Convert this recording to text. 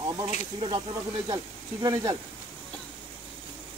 ଅମ୍ବର, ମତେ ଶୀଘ୍ର ଡକ୍ଟର ପାଖକୁ ନେଇ ଚାଲ, ଶୀଘ୍ର ନେଇ ଚାଲ।